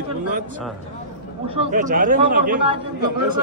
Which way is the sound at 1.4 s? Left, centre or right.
Centre.